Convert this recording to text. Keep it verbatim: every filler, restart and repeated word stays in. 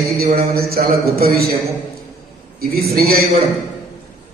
Cycle ఇవ్వడం అనేది చాలా గొప్ప విషయము. ఇవి ఫ్రీగా ఇవ్వడం.